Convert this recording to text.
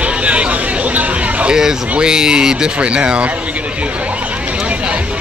It's way different now.